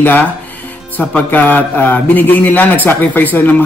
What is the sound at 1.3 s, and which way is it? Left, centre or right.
A man's voice, left.